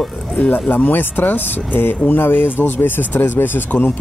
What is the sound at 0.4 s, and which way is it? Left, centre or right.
Speech, left.